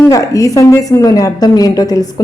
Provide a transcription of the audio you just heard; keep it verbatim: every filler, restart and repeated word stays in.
ఈ సందేశంలోని అర్థం ఏంటో తెలుసుకుందాం.